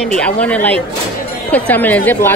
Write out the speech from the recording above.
I want to like put some in a Ziploc.